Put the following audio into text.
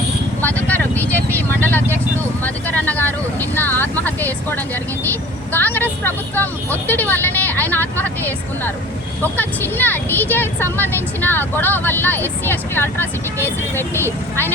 Madhukar, BJP మండల అధ్యక్షుడు మధుకర్ అన్న గారు నిన్న ఆత్మహత్య చేసుకోవడం జరిగింది. కాంగ్రెస్ ప్రభుత్వం ఒత్తిడి వల్లనే ఆయన ఆత్మహత్య చేసుకున్నారు. ఒక చిన్న డీజేకి సంబంధించిన గొడవ వల్ల SC ST atrocity కేసులు పెట్టి ఆయన.